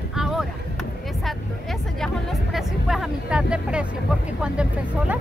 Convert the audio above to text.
Ahora, exacto, esos ya son los precios pues a mitad de precio, porque cuando empezó la